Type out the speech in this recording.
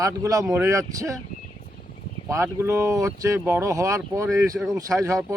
পাটগুলা মরে যাচ্ছে। পাটগুলো হচ্ছে বড় হওয়ার পর, এইরকম সাইজ হওয়ার পর।